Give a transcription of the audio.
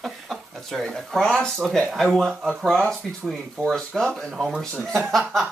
That's right. A cross. Okay, I want a cross between Forrest Gump and Homer Simpson.